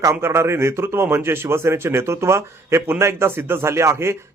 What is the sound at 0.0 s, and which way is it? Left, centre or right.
Speech, right.